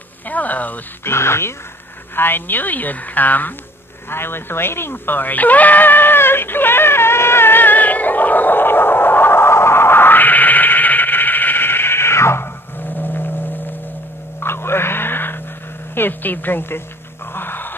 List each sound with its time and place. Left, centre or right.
0.3 s a woman's voice: left
1.0 s speech: left
2.1 s a woman's voice: left
4.1 s a sound: left
12.9 s vehicle: left
14.4 s a sound: left
15.9 s speech: left
17.3 s music: left